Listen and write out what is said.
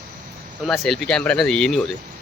मग माझा selfie camera ना हे नाही होते.